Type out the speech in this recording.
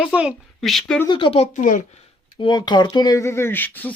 Masal, ışıkları da kapattılar. Ulan karton evde de ışıksız.